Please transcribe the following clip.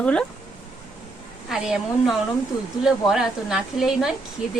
আর এমন নরম তুলতুলে বড়া তো না খেলেই নয়, খেয়ে।